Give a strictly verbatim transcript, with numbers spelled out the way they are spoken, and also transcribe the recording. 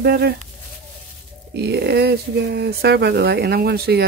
Better? Yes, you guys. Sorry about the light, and I'm going to show you guys.